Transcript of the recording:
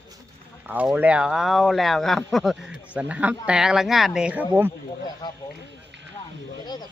เอาแล้วเอาแล้วครับ สนามแตกละงานนี่ครับผม